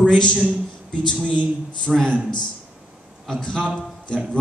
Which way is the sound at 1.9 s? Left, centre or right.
Centre.